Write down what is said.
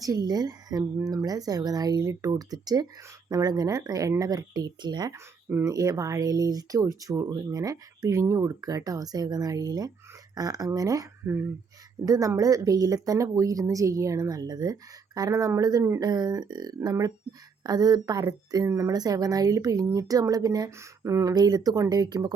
ചില്ല് നമ്മൾ സേവകനാഴിയിൽ ഇട്ട് കൊടുത്തിട്ട് നമ്മളിങ്ങനെ എണ്ണ പുരട്ടിയിട്ടുള്ള വാഴയിലേക്ക് ഒഴിച്ചു ഇങ്ങനെ പിഴിഞ്ഞു കൊടുക്കുക കേട്ടോ സേവകനാഴിയിൽ. അങ്ങനെ ഇത് നമ്മൾ വെയിലത്ത് തന്നെ പോയി ഇരുന്ന് ചെയ്യുകയാണ് നല്ലത്. കാരണം നമ്മൾ അത് നമ്മൾ സേവകനാഴിയിൽ പിഴിഞ്ഞിട്ട് നമ്മൾ പിന്നെ വെയിലത്ത് കൊണ്ട് വയ്ക്കുമ്പോൾ.